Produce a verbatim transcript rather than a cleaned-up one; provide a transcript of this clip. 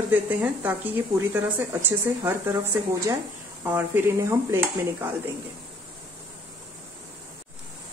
देते हैं ताकि ये पूरी तरह से अच्छे से हर तरफ से हो जाए और फिर इन्हें हम प्लेट में निकाल देंगे।